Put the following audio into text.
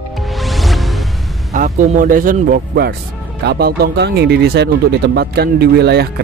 Accommodation Work Barge, kapal tongkang yang didesain untuk ditempatkan di wilayah.